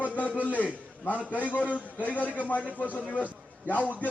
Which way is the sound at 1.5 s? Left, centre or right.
Left.